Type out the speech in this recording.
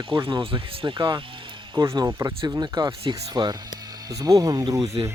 Кожного захисника, кожного працівника всіх сфер. З Богом, друзі!